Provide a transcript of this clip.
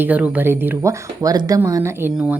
ಬರೆದಿರುವ ವರ್ಧಮಾನ ಎನ್ನುವ.